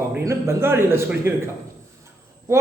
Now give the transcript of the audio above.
அப்படின்னு பெங்காலியில் சொல்லியிருக்கான்.